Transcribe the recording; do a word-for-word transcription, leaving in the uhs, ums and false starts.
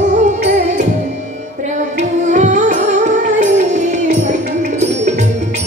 करी प्रभु आले मंदिरी.